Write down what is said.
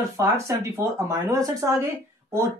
574 amino acids आ गए और।